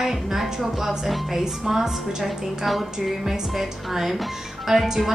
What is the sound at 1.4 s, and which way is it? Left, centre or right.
Speech, centre.